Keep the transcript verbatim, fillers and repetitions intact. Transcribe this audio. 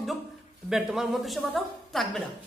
কিন্তু তোমার মন্ত্রিসভাটাও থাকবে না।